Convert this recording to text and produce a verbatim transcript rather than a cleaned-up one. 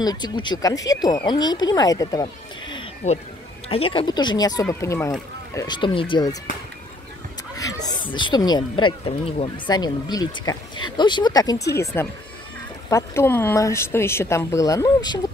Тягучую конфету, он мне не понимает этого. Вот. А я как бы тоже не особо понимаю, что мне делать. Что мне брать-то у него взамен билетика. Ну, в общем, вот так интересно. Потом, что еще там было? Ну, в общем, вот.